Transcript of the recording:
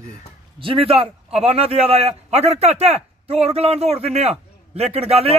जिमींदार अबाना देआ दा ऐ, अगर घट्ट ऐ ते होर गलान ते होर दिन्ने आं, लेकिन गल्ल एह्।